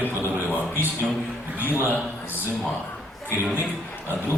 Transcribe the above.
Подарує вам пісню "Біла зима". Керівник Андрюха.